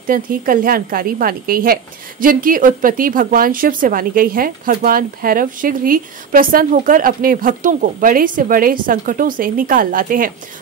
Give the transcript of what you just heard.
अत्यंत ही कल्याणकारी मानी गई है, जिनकी उत्पत्ति भगवान शिव से मानी गई है। भगवान भैरव शीघ्र ही प्रसन्न होकर अपने भक्तों को बड़े से बड़े संकटों से निकाल लाते हैं।